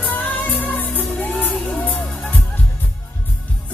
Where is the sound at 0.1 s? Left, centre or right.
Left.